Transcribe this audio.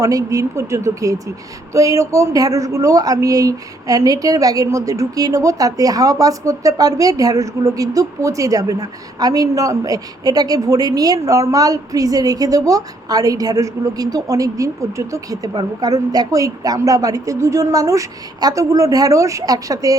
অনেক দিন পর্যন্ত খেয়েছি। তো এরকম ঢ্যাঁড়সগুলো আমি এই নেটের ব্যাগের মধ্যে ঢুকিয়ে নেবো, তাতে হাওয়া পাস করতে পারবে, ঢ্যাঁড়সগুলো কিন্তু পচে যাবে না। আমি এটাকে ভরে নিয়ে নর্মাল ফ্রিজে রেখে দেবো, আর এই ঢ্যাঁড়সগুলো কিন্তু অনেক দিন পর্যন্ত খেতে পারবো। কারণ দেখো, এই আমরা বাড়িতে দুজন মানুষ, এতগুলো ঢ্যাঁড়স একসাথে।